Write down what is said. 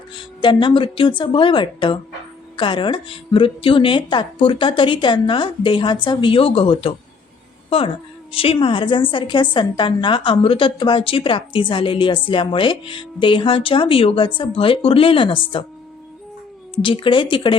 त्यांना मृत्यूचं भय वाटतं, कारण मृत्यूने तात्पुरता तरी त्यांना देहाचा वियोग होतो. पण श्री महाराजांसारख्या संतांना अमृतत्वाची प्राप्ती झालेली असल्यामुळे देहाच्या वियोगाचं भय उरलेलं नसतं. जिकडे तिकडे.